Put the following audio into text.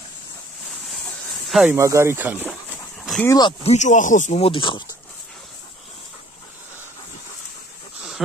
აი მაგარი ქალი. ფრთხილად ბიჭო, ახლოს ნუ მოდიხართ.